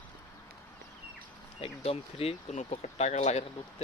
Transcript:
একদম ফ্রি, কোনো প্রকার টাকা লাগে না ঢুকতে।